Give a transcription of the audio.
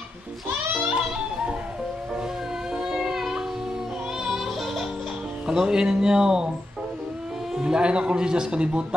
Kaluoy ninyo. Bilain ako siya sa kalibutan.